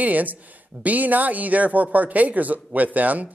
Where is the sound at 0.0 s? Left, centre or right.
Right.